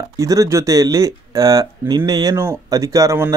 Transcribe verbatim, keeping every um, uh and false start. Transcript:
ಇದರ ಜೊತೆಯಲ್ಲಿ ನಿನ್ನೆ ಏನು ಅಧಿಕಾರವನ್ನು.